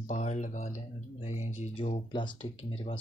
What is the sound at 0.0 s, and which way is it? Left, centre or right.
Speech, left.